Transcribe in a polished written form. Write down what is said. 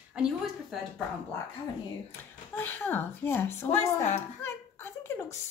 And you've always preferred a brown black, haven't you? I have, yes. Why is that? I think it looks